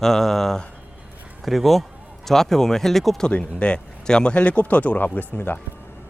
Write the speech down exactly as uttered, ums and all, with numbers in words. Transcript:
어, 그리고 저 앞에 보면 헬리콥터도 있는데 제가 한번 헬리콥터 쪽으로 가보겠습니다.